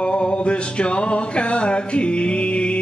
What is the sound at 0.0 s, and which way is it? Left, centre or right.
Music, left.